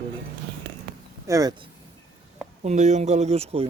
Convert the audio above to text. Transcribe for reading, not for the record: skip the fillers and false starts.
Evet. Bunda yongalı göz koyun.